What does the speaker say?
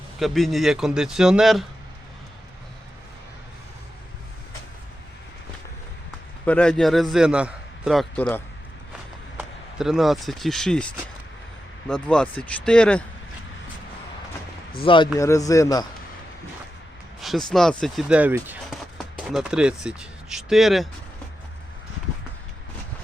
В кабіні є кондиціонер. Передня резина трактора 13,6 на 24. Задня резина 16,9 на 34.